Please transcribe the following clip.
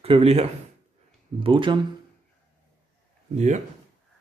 Kører vi lige her. Bojan. Ja.